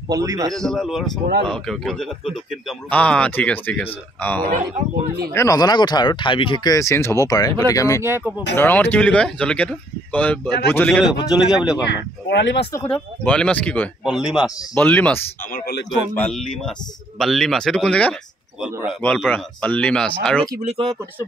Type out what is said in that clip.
বল্লি মাছ। Okay. দক্ষিণ কামৰূপ। ঠিক আছে, ঠিক আছে। এই নজনা কথা আৰু ঠাই বিশেষকৈ চেঞ্জ হ'ব পাৰে, গতিকে আমি দৰঙত কি বুলি কয় জলকীয়াটো? ভোট জলকীয়াটো? ভোট জলকীয়া বুলি কয় আমাৰ। বৰালি মাছটো সোধক। বৰালি মাছ কি কয়? বল্লি মাছ। বল্লি মাছ। আমাৰ ফালে কয় বাল্লি মাছ। বাল্লি মাছ, এইটো কোন জেগাত? গোৱালপাৰা। গোৱালপাৰা, বাল্লি মাছ। আৰু কি বুলি কয় কৈ দিছো।